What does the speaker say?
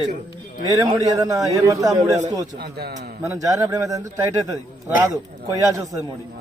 వేరే ముడి ఏదన్నా ఏమంటే ఆ ముడి వేసుకోవచ్చు. మనం జారినప్పుడు ఏమైతుంది, టైట్ అవుతుంది, రాదు, కొయ్యాల్సి వస్తుంది ముడి.